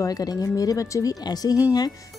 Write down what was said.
करेंगे। मेरे बच्चे भी ऐसे ही हैं।